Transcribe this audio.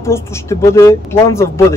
Просто ще бъде план за в бъдеще.